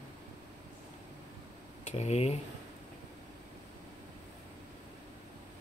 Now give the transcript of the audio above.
Okay.